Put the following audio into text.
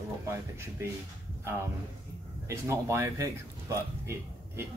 A rock biopic should be. It's not a biopic, but it